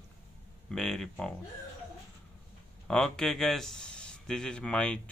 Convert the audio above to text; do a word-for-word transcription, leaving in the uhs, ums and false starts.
Very powerful. Okay guys, this is my.